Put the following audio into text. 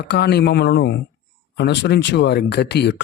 నియమములను అనుసరించి వారి గతి.